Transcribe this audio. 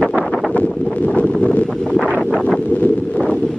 (no speech)